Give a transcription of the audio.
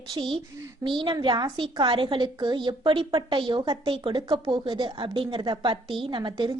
மீனம் ராசிக்காரர்களுக்கு எப்படிப்பட்ட யோகத்தை கொடுக்க போகுது அப்படிங்கிறத பத்தி நம்ம தெரிஞ்சு.